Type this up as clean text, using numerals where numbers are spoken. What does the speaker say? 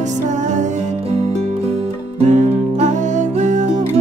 Side. Then I will.